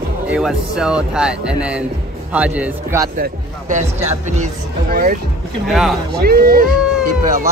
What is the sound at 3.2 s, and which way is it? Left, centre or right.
Speech, right.